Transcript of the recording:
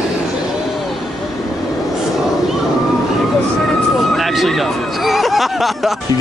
Actually, no. You